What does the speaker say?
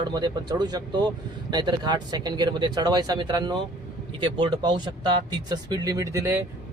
मध्ये पण चढू शकतो, नाहीतर घाट सेकंड गिअरमध्ये चढवायचा. मित्रांनो, इथे बोर्ड पाहू शकता, 30चं स्पीड लिमिट दिले.